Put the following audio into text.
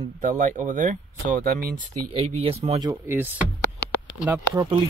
The light over there, so that means the ABS module is not properly